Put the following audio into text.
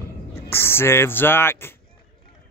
Save Zach.